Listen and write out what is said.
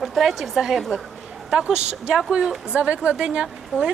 Портретів загиблих. Також дякую за викладення.